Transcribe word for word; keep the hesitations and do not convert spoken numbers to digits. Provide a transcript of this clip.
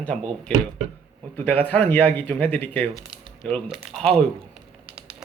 한 잔 먹어볼게요. 어, 또 내가 사는 이야기 좀 해드릴게요. 여러분들, 아이고.